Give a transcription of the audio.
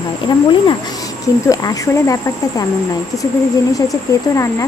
হয়, এরম বলি না, কিন্তু আসলে ব্যাপারটা তেমন নয়। কিছু কিছু জিনিস আছে তেতো রান্না।